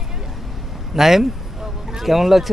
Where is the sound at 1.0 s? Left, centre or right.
Centre.